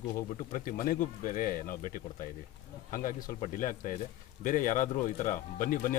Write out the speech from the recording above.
ಹೋಗ್ಬಿಟ್ಟು ಪ್ರತಿ ಮನೆಗೂ ಬೇರೆ ನಾವು ಭೇಟಿ ಕೊಡ್ತಾ ಇದ್ದೀವಿ. ಹಾಗಾಗಿ ಸ್ವಲ್ಪ ಡಿಲೇ ಆಗ್ತಾ ಇದೆ. ಬೇರೆ ಯಾರಾದರೂ ಈ ಥರ ಬನ್ನಿ ಬನ್ನಿ.